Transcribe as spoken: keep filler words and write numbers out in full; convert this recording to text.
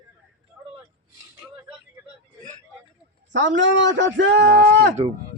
সামনে মাছ আছে। মাছ কিন্তু।